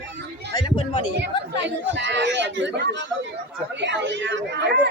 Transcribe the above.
ไปนำเพิ่นบ่นี่